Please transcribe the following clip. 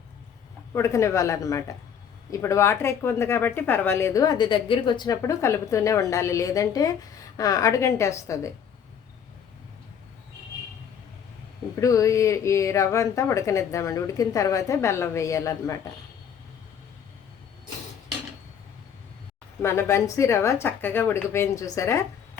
ఉడకనివ్వాలన్నమాట. ఇప్పుడు వాటర్ ఎక్కువ ఉంది కాబట్టి పర్వాలేదు, అది దగ్గరికి వచ్చినప్పుడు కలుపుతూనే ఉండాలి, లేదంటే అడుగంటేస్తుంది. ఇప్పుడు ఈ రవ్వ అంతా ఉడకనిద్దామండి. ఉడికిన తర్వాతే బెల్లం వేయాలన్నమాట. మన బన్సీ రవ్వ చక్కగా ఉడికిపోయింది చూసారా.